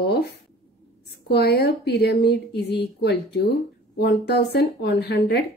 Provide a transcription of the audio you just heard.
Of square pyramid is equal to 1100.